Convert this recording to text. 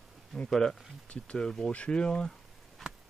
Donc voilà, petite brochure.